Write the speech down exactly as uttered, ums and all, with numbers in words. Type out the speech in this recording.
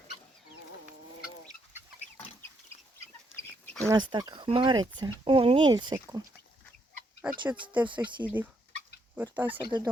У нас так хмариться. О, Нільсику. А чого це ти в сусідів? Вертайся додому.